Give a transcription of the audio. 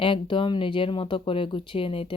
একদম নিজের মতো করে গুছিয়ে নিতে।